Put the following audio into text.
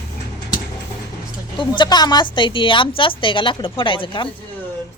तुमचं काम असतंय ते, आमचं असतंय का लाकडं फोडायचं काम?